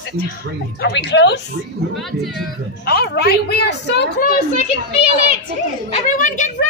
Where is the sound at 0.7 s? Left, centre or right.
Left.